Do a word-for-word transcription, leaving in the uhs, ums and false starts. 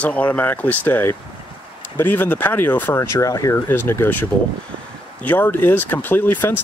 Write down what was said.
Automatically stay. But even the patio furniture out here is negotiable. Yard is completely fenced.